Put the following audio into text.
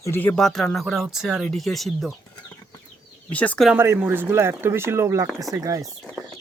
এদিকে ভাত রান্না করা হচ্ছে আর এদিকে সিদ্ধ। বিশেষ করে আমার এই মরিচগুলো এত বেশি লোভ লাগতেছে গাইস।